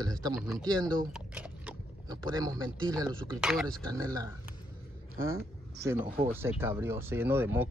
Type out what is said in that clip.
Les estamos mintiendo. No podemos mentirle a los suscriptores, Canela. ¿Ah? Se enojó, se cabrió, se llenó de moco.